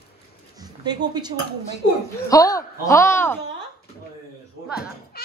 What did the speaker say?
देखो पीछे वो घूमेगी। हो।